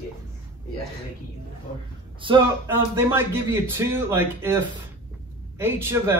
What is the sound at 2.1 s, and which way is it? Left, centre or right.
Speech, centre.